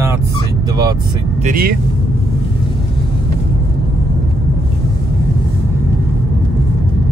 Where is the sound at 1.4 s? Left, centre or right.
Right.